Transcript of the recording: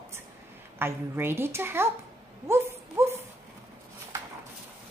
Are you ready to help? Woof, woof.